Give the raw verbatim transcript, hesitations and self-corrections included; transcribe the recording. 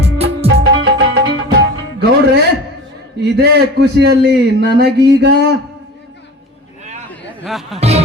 ಗೌಡ್ರೆ, ಇದೇ ಖುಷಿಯಲ್ಲಿ ನನಗೀಗ.